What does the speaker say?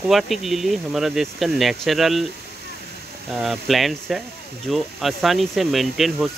Aquatic lily हमारा देश का नेचुरल प्लांट्स है जो आसानी से मेंटेन हो।